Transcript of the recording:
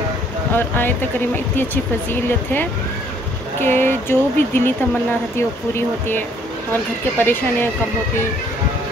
और आयत करीमा इतनी अच्छी फजीलत है कि जो भी दिली तमन्ना रहती है वो पूरी होती है और घर के परेशानियाँ कम होती हैं।